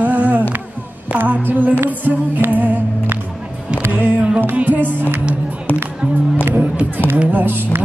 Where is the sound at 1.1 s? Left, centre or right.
Right.